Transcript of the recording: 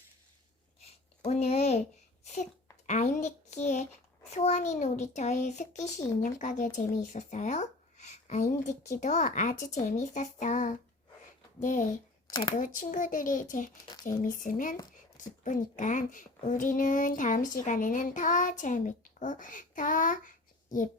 오늘 아임디키의 소원이 놀이터의 스키시 인형 가게 재미있었어요? 아임디키도 아주 재미있었어. 네, 저도 친구들이 재밌으면 기쁘니까 우리는 다음 시간에는 더 재밌고 더 예쁘.